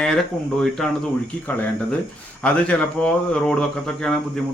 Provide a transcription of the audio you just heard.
കൊണ്ടുപോയിട്ടാണ് ഇത് ഒഴുക്കി കളയേണ്ടത്. അത് ചിലപ്പോൾ റോഡ് വക്കത്തൊക്കെയാണ് ബുദ്ധിമുട്ട്.